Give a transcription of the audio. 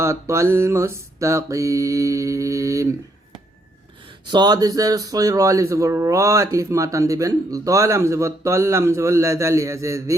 মুস্তাকিম। صاد জের সই, র আলিফ জবর র, এক লিফ মা টান দিবেন। তলাম জবর তল্লাম জবর লা দাল ইয়া।